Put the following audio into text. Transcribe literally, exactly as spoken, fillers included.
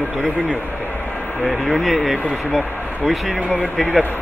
努力によって、えー、非常に、えー、今年も美味しいりんごができたと。